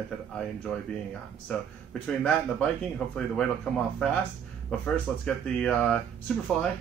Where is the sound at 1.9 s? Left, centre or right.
Centre.